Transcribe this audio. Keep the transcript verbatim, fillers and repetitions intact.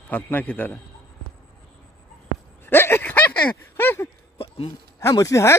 फतना किधर है? हाँ मछली है।